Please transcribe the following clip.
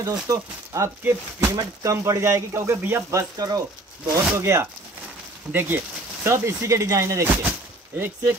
दोस्तों आपके पेमेंट कम पड़ जाएगी, कहोगे भैया बस करो बहुत हो गया। देखिए सब इसी के डिजाइन है, देखिए एक से।